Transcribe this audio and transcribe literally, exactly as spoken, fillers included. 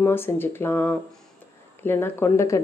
செஞ்சுக்கலாம். இல்லைன்னா கொண்டக்கடலை.